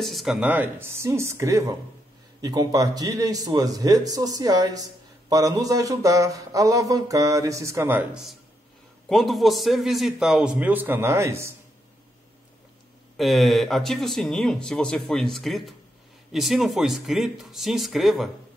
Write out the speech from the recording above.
Esses canais, se inscrevam e compartilhem em suas redes sociais para nos ajudar a alavancar esses canais. Quando você visitar os meus canais, ative o sininho se você for inscrito. E se não for inscrito, se inscreva.